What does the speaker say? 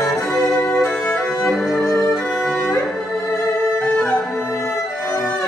(no speech)